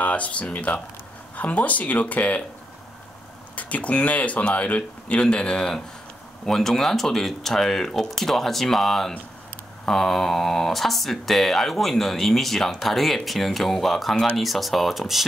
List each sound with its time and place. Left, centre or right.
0.0 s speech: left
3.5 s speech: left; by 15.2 s centre